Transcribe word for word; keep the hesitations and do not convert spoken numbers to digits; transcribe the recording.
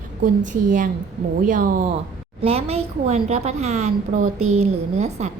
กุนเชียง หมูยอ และไม่ควรรับประทานโปรตีนหรือเนื้อสัตว์